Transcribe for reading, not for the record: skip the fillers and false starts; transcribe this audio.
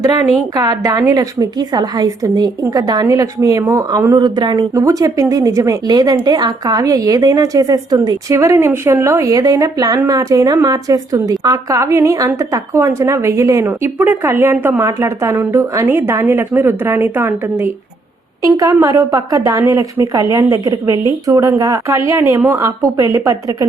రుద్రాణి ధాన్యలక్ష్మికి సలహా ఇస్తుంది. ఇంకా ధాన్యలక్ష్మి ఏమో, అవును రుద్రాణి, నువ్వు చెప్పింది నిజమే, లేదంటే ఆ కావ్య ఏదైనా చేసేస్తుంది, చివరి నిమిషంలో ఏదైనా ప్లాన్ మార్చైనా మార్చేస్తుంది. ఆ కావ్యని అంత తక్కువ అంచనా వెయ్యలేను, ఇప్పుడే కళ్యాణ్ తో మాట్లాడతానుండు అని ధాన్యలక్ష్మి రుద్రాణితో అంటుంది. ఇంకా మరో పక్క ధాన్యలక్ష్మి కళ్యాణ్ దగ్గరికి వెళ్లి చూడంగా కళ్యాణ్ ఏమో అప్పు పెళ్లి పత్రిక.